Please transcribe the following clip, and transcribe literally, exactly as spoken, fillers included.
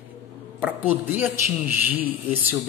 Para poder atingir esse